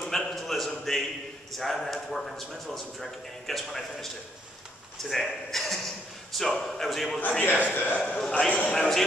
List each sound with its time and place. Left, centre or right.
0.0 s a sound: centre
0.9 s a man's voice: centre
7.2 s a man's voice: left
8.2 s a man's voice: centre
8.5 s a man's voice: left
8.7 s a man's voice: centre